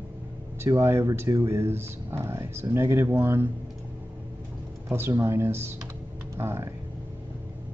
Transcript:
2i over 2 is I. So negative 1 plus or minus I.